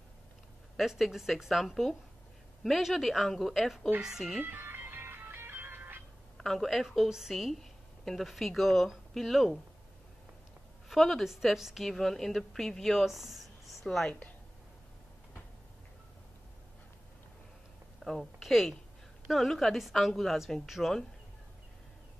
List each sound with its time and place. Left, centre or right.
0.7 s a woman's voice: centre
4.6 s music: right
6.3 s a woman's voice: centre
10.9 s a woman's voice: centre
13.0 s speech: centre
18.0 s a woman's voice: centre